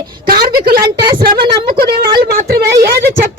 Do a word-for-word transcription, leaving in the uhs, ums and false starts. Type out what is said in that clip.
కార్మికులంటే శ్రమ నమ్ముకునే వాళ్ళు మాత్రమే. ఏది చెప్తే.